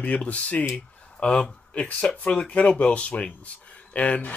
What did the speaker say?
Be able to see, except for the kettlebell swings. And